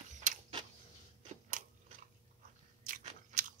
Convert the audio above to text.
(no speech)